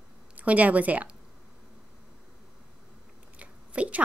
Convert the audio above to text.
혼자 해보세요. 非常。